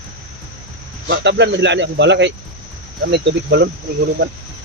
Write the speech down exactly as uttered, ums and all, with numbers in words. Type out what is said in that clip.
Matablan man sila ani akong bala kay may tubig balon, may huluman.